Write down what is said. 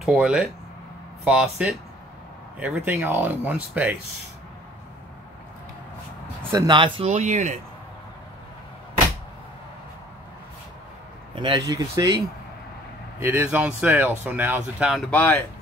Toilet, faucet, everything all in one space. It's a nice little unit. And as you can see, it is on sale, so now's the time to buy it.